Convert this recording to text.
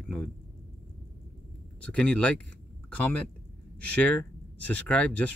Mood. So can you like, comment, share, subscribe just